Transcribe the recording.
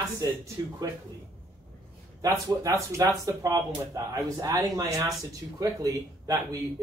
Acid too quickly. That's the problem with that. I was adding my acid too quickly that we